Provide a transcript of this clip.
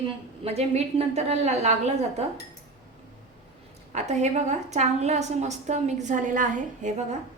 म्हणजे मीठ नंतर लागलं जातं. आता हे बघा, चांगलं असं मस्त मिक्स झालेलं आहे. हे बघा.